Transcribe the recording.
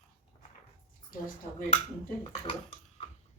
ఇలా స్టవ్ పెట్టుకుంటే ఇక్కడ.